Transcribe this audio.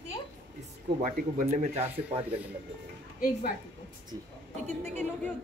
इसको बाटी को बनने में 4 से 5 घंटे लग जाते हैं। एक बाटी को? जी। ये कितने किलो की होती?